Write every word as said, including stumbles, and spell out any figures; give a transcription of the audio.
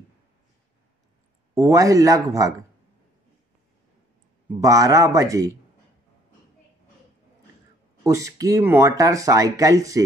वह लगभग बारह बजे उसकी मोटरसाइकिल से।